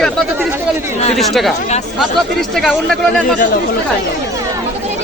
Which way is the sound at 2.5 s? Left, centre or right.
Centre.